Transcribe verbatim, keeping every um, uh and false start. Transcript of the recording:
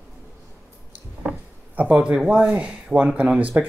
About the why, one can only speculate.